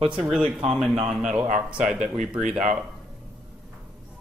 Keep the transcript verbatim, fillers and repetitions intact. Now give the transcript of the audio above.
What's a really common nonmetal oxide that we breathe out?